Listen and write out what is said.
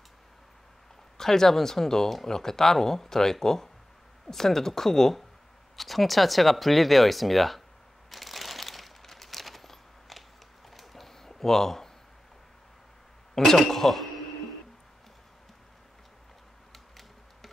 칼 잡은 손도 이렇게 따로 들어있고 스탠드도 크고 상체 하체가 분리되어 있습니다. 와우, 엄청 커.